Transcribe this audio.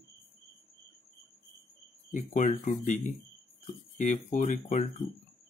Equal to D, तो A4 equal to.